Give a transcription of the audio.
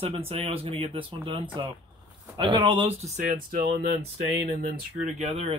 I've been saying I was going to get this one done, so I've got all those to sand still, and then stain, and then screw together.